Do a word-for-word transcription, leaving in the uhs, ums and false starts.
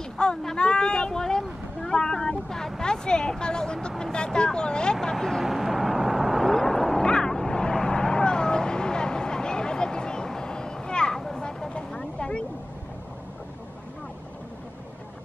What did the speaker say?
Oh, Tapi tidak boleh naik sampai ke atas. Kalau untuk mendaki boleh, tapi untuk ini nggak bisa. Ada di, di perbatasan ini saja.